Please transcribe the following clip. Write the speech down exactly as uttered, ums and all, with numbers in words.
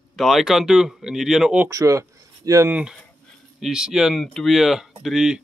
Daai kant toe en hierdie ene ook, so een, hier's een, twee, drie.